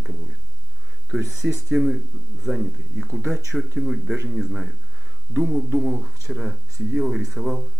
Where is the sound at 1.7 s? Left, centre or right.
Centre.